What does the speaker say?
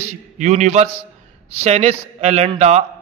Universe Sheynnis Elenda.